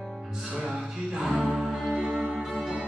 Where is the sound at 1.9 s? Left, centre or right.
Centre.